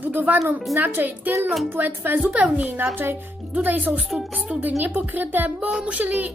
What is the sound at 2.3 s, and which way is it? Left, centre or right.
Speech, right.